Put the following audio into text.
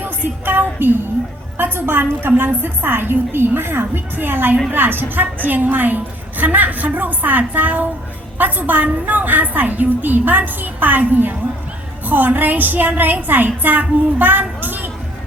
ยุ 19 ปี๋ ปัจจุบันก่ำลังศึกษาอยู่ตี้มหาวิทยาลัยราชภัฏเจียงใหม่ คณะครุศาสตร์เจ้า ปัจจุบันน้องอาศัยอยู่ตี้บ้านธิป่าเหียง ขอแรงเชียร์แรงใจ๋จากหมู่บ้านธิ